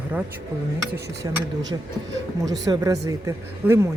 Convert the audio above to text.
Град чи полуниця, щось я не дуже можу сообразити. Лимон.